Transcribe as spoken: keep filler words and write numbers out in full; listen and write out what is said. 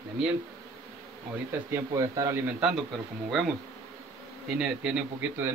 De miel. Ahorita es tiempo de estar alimentando, pero como vemos, tiene, tiene un poquito de